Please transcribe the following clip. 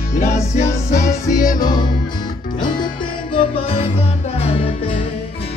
Gracias al cielo que aún te tengo para cantarte.